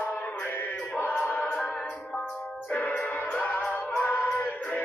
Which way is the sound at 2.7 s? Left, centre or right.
Left.